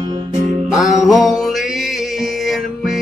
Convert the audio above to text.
My only enemy.